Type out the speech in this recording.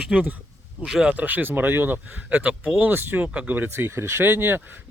Уже от рашизма районов. Это полностью, как говорится, их решение.